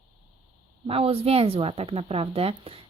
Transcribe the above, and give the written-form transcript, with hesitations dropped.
Mało zwięzła tak naprawdę.